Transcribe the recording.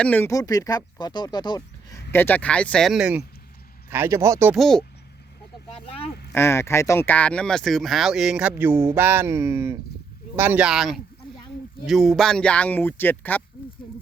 100,000พูดผิดครับ ขอโทษขอโทษ แกจะขาย100,000ขายเฉพาะตัวผู้ ใครต้องการมา ใครต้องการนะมาสืบหาเอาเองครับ อยู่บ้านยาง บ้านยางหมู่7 อยู่บ้านยางหมู่7ครับ